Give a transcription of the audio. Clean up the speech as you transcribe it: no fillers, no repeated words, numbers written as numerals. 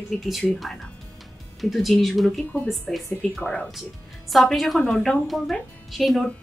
কিছুই হয় না, কিন্তু জিনিসগুলোকে খুব স্পেসিফিক করা উচিত। সো আপনি যখন নোট ডাউন করবেন, সেই নোট